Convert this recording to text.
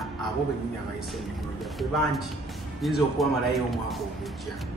Abo bennyini abayise emikono gyaffe bangi, nyinza okubamalayo omwaka ogujja.